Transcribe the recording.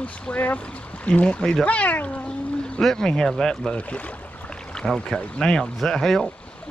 Swift. You want me to? Let me have that bucket. Okay, now, does that help?